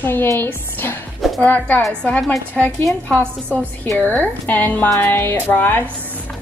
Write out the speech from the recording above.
My yeast. Alright guys, so I have my turkey and pasta sauce here and my rice.